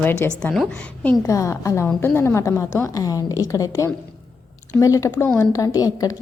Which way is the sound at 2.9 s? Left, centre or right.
Left.